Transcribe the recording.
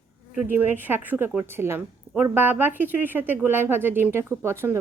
একটু ডিমের শাকসুকা করছিলাম। ওর বাবা খিচুড়ির সাথে গোলায় ভাজা ডিমটা খুব পছন্দ।